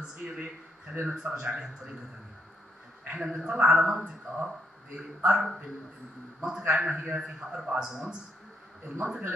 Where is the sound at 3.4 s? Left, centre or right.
Centre.